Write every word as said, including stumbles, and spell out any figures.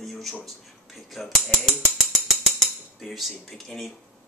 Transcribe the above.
Your choice. Pick cup A, B or C. Pick any.